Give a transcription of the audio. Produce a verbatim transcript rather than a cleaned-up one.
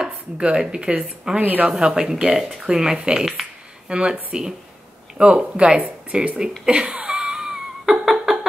That's good because I need all the help I can get to clean my face. And let's see. Oh, guys, seriously.